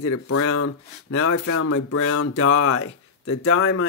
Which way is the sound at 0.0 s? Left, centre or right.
Left.